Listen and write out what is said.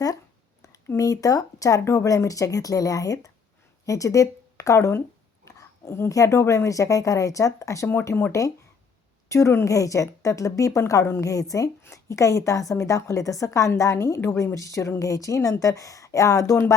तर मी इथं 4 ढोबळ्या मिरच्या घेतलेल्या आहेत. ह्याचे देठ काढून ह्या ढोबळ्या मिरच्या काय करायच्यात, असे मोठे मोठे चिरून घ्यायचे आहेत, त्यातलं बी पण काढून घ्यायचे. ही काही इथं असं मी दाखवले तसं कांदा आणि ढोबळी मिरची चिरून घ्यायची. नंतर 2.